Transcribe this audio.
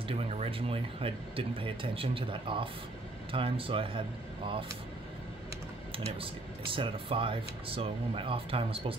Doing originally, I didn't pay attention to that off time, so I had off and it was set at a 5. So when my off time was supposed